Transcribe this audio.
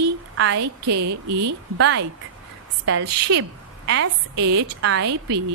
B-I-K-E, bike. Spell ship. S-H-I-P.